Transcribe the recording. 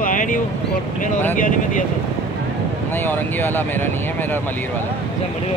आया नहीं वो, और मैंने औरंगी वाले में दिया था। नहीं, औरंगी वाला मेरा नहीं है, मेरा मलीर वाला। अच्छा, मलीर।